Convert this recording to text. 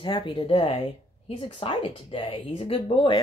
Happy today. He's excited today. He's a good boy.